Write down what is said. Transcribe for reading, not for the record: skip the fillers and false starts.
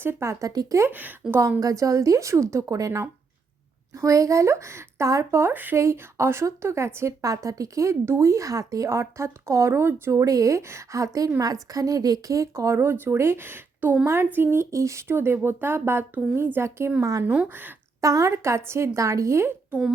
পাতাটিকে গঙ্গা জল দিয়ে শুদ্ধ করে নাও। হয়ে গেল। তারপর সেই অশ্বত্থ গাছের পাতাটিকে দুই হাতে, অর্থাৎ করজোড়ে হাতের মাঝখানে রেখে করজোড়ে তোমার যিনি ইষ্ট দেবতা বা তুমি যাকে মানো তার কাছে দাঁড়িয়ে।